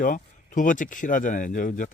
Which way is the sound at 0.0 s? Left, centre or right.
Left.